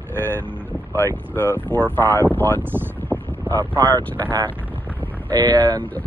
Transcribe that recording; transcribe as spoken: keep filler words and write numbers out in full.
in like the four or five months uh, prior to the hack. And